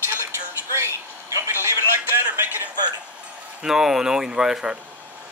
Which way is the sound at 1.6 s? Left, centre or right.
Right.